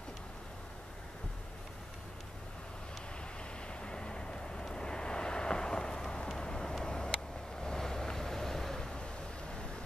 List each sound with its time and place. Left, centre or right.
3.6 s vehicle: left